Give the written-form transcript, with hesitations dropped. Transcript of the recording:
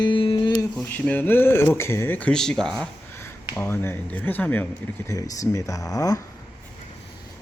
보시면은 이렇게 글씨가 네, 이제 회사명 이렇게 되어 있습니다.